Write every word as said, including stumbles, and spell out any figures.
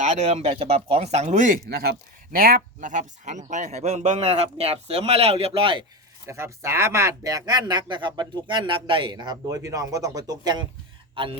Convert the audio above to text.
าเดิมแบบฉบับของสั่งลุยนะครับแนบนะครับหันไปให้เบิ่งเบิ่งนะครับแนบเสริมมาแล้วเรียบร้อยนะครับ สามารถแบกงานหนักนะครับบรรทุกงานหนักได้นะครับ โดยพี่น้องก็ต้องไปตกแต่งอัน